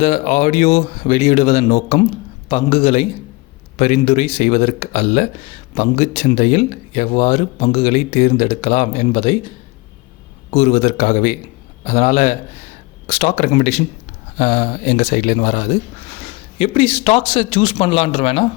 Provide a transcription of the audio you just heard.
இந்த ஆடியோ வெளியிடுவதன் நோக்கம் பங்குகளை பரிந்துரை செய்வதற்கு அல்ல, பங்குச் சந்தையில் எவ்வாறு பங்குகளை தேர்ந்தெடுக்கலாம் என்பதை கூறுவதற்காகவே. அதனால் ஸ்டாக் ரெக்கமெண்டேஷன் எங்கள் சைட்லேருந்து வராது. எப்படி ஸ்டாக்ஸை சூஸ் பண்ணலான்ற வேணால்.